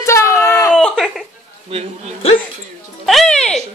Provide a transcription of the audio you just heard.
Hey!